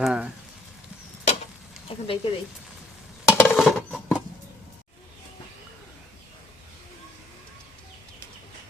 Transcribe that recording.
হ্যাঁ। এখন রেখে দেই।